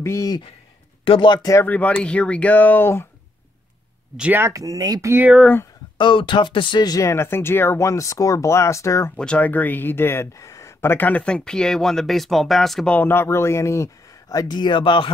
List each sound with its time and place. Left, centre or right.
0.0 s speech: left
1.0 s speech: left
1.6 s speech: left
4.3 s speech: right
5.9 s speech: left
7.0 s speech: left
9.1 s speech: centre
12.8 s speech: centre
13.1 s speech: left
14.5 s speech: left